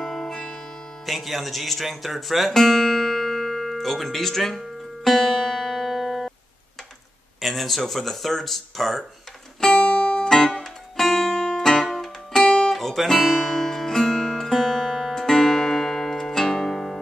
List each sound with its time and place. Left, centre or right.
0.0 s music: centre
1.0 s speech: centre
2.5 s speech: centre
4.6 s music: centre
7.3 s speech: centre
9.8 s music: left
10.3 s music: centre
11.2 s music: centre
12.7 s guitar: centre
15.1 s music: centre